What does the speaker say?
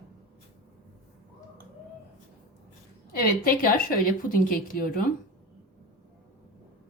Evet, tekrar şöyle puding ekliyorum.